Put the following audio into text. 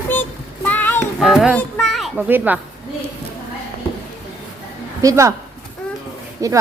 ปิดไป เออ บ่ปิดบ่ ปิดบ่ ปิดบ่